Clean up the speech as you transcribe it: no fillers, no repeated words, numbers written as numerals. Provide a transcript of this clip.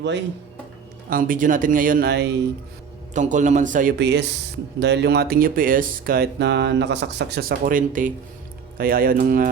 Ang video natin ngayon ay tungkol naman sa UPS. Dahil yung ating UPS, kahit na nakasaksak siya sa kuryente, ay ayaw ng